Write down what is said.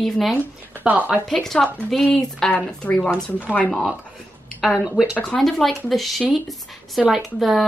Evening. But I picked up these three ones from Primark, which are kind of like the sheets. So like the